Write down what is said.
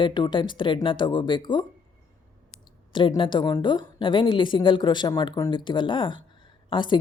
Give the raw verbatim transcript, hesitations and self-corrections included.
Two times ಥ್ರೆಡ್ನ ತಗೋಬೇಕು. ಥ್ರೆಡ್ನ ತೊಗೊಂಡು ನಾವೇನಿಲ್ಲಿ ಸಿಂಗಲ್ ಕ್ರೋಶ ಮಾಡ್ಕೊಂಡಿರ್ತೀವಲ್ಲ, ಆ ಸಿಂಗ್.